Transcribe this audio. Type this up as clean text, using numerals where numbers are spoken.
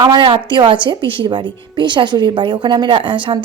আমাদের আত্মীয় আছে, পিসির বাড়ি, পিসি শাশুড়ির বাড়ি, ওখানে আমি শান্তি।